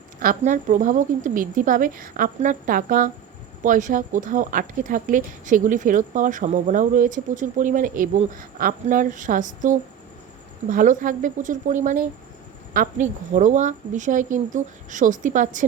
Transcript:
আপনার প্রভাবও কিন্তু বৃদ্ধি পাবে। আপনার টাকা পয়সা কোথাও আটকে থাকলে সেগুলি ফেরত পাওয়ার সম্ভাবনাও রয়েছে প্রচুর পরিমাণে এবং আপনার স্বাস্থ্য ভালো থাকবে প্রচুর পরিমাণে। আপনি ঘরোয়া বিষয়ে কিন্তু স্বস্তি পাচ্ছেন।